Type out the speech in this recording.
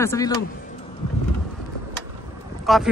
सभी लोग काफी।